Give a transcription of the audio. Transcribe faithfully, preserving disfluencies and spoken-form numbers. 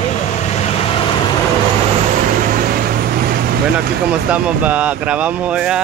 Bueno, aquí como estamos, va, grabamos ya.